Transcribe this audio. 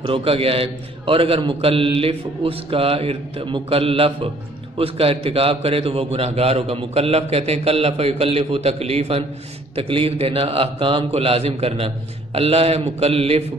रोका गया है। और अगर मुकल्लफ उसका इर्तिकाब करे तो वो गुनाहगार होगा। मुकल्लफ कहते हैं कल्लफ़ युकल्लिफ़ु तकलीफ़न, तकलीफ़ देना, अहकाम को लाजिम करना। अल्लाह है मुकल्लिफ।